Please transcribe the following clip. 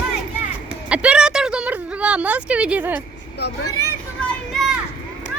Оператор номер 2, можете відійти? Добре.